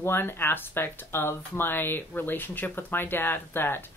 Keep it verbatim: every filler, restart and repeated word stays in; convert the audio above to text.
One aspect of my relationship with my dad that